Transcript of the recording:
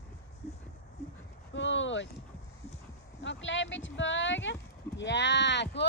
Goed. Nog een klein beetje buigen. Ja, goed.